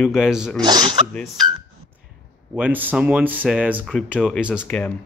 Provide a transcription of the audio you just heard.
You guys relate to this? When someone says crypto is a scam.